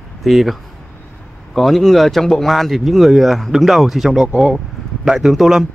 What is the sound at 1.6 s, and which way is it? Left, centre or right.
Speech, centre.